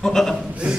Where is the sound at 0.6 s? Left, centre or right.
Right.